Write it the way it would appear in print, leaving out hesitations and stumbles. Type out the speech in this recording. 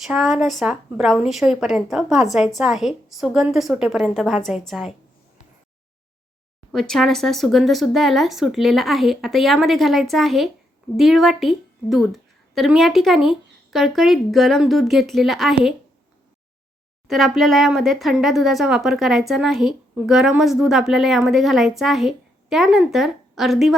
छान असा ब्राउनिश होईपर्यंत भाजायचा आहे, सुगंध सुटेपर्यंत भाजायचा आहे व छान असा सुगंधसुद्धा याला सुटलेला आहे. आता यामध्ये घालायचं आहे 1.5 वाटी दूध. तर मी या ठिकाणी कळकळीत गरम दूध घेतलेलं आहे. तर आपल्याला यामध्ये थंड दुधाचा वापर करायचा नाही, गरमच दूध आपल्याला यामध्ये घालायचं आहे. त्यानंतर अर्धी